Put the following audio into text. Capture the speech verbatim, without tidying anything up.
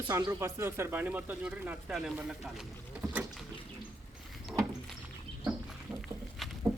Sun roof వస్తుంది. ఒకసారి బండి మొత్తం చూడండి. నచ్చితే ఆ నెంబర్లకు కాల్.